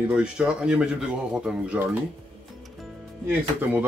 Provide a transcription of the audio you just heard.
Dojścia, a nie będziemy tego chochotem grzali. Nie chcę temu.